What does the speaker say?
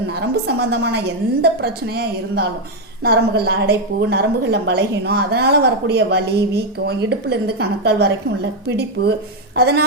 நரம்பு சம்பந்தமான எந்த பிரச்சனையாக இருந்தாலும், நரம்புகளில் அடைப்பு, நரம்புகளில் பலகீனம், அதனால் வரக்கூடிய வலி, வீக்கம், இடுப்புலேருந்து கணுக்கால் வரைக்கும் உள்ள பிடிப்பு, அதனால்.